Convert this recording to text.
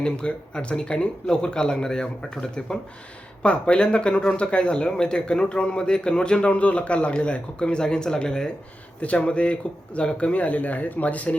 नेमकं अडचणी काय नाही, लवकर का लागणार आहे या आठवड्यात ते पण पहा. पहिल्यांदा कन्वर्ट राऊंडचं काय झालं माहिती आहे? कन्वर्ट राऊंडमध्ये कन्वर्जन राऊंड जो काल लागलेला आहे, खूप कमी जागेंचा लागलेला आहे. त्याच्यामध्ये खूप जागा कमी आलेल्या आहेत. माजी सैनिक.